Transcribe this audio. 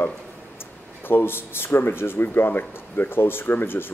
Closed scrimmages. We've gone the closed scrimmages